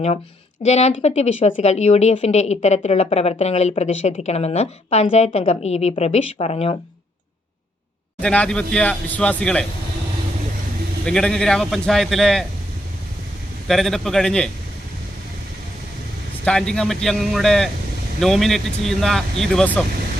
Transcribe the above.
ജനാധിപത്യ വിശ്വാസികൾ UDFന്റെ ഇത്തരത്തിലുള്ള പ്രവർത്തനങ്ങളിൽ പ്രതിഷേധിക്കണമെന്ന് പഞ്ചായത്ത് അംഗം EV Prabeesh പറഞ്ഞു. ജനാധിപത്യ വിശ്വാസികളെ, വെങ്കിടങ്ങ് ഗ്രാമപഞ്ചായത്തിലെ തെരഞ്ഞെടുപ്പ് കഴിഞ്ഞ് സ്റ്റാൻഡിംഗ് കമ്മിറ്റി അംഗങ്ങളുടെ നോമിനേറ്റ് ചെയ്യുന്ന ഈ ദിവസം.